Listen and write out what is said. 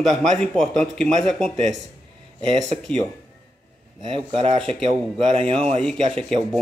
Das mais importantes, que mais acontece, é essa aqui, ó. Né? O cara acha que é o garanhão aí, que acha que é o bom.